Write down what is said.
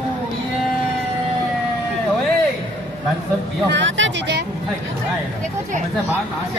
耶！喂，男生不要好，大姐姐，太可爱了。别过去。我们再把它拿下。